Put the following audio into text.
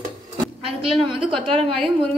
அதுக்குள்ளே நம்ம வந்து கொத்தவரங்காயும் முருங்கை.